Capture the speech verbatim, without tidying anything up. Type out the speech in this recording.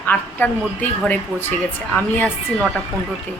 আটটার মধ্যেই ঘরে পৌঁছে গেছে, আমি আসছি নটা পনেরোতে।